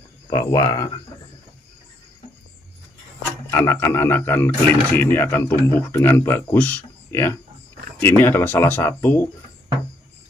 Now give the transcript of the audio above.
Bahwa anakan-anakan kelinci ini akan tumbuh dengan bagus ya. Ini adalah salah satu.